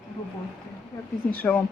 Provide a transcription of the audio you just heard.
Роботи. Я пізніше вам.